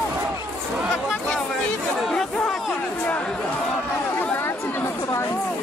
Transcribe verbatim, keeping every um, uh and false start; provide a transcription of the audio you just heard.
Предатели, натуральные.